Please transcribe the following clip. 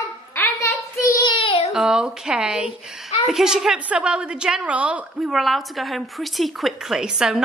And next to you. Okay. Because she coped so well with the general, we were allowed to go home pretty quickly. So